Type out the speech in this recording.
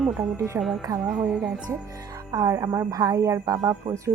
মোটামুটি সবার খাওয়া হয়ে গেছে। আর আমার ভাই আর বাবা প্রচুর।